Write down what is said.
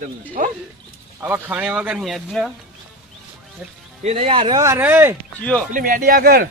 તમને. હવે ખાણે વગર હેડ ને. એ નહીં, અરે અરે. ચિયો? પેલી મેડી આગળ.